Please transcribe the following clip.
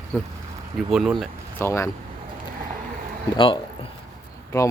อยู่บนนู้นแหละสองงาน เดี๋ยว เรา